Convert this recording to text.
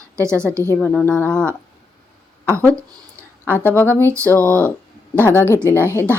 त्याच्यासाठी हे बनवणार आहोत. आता बघा, मी धागा घेतलेला आहे.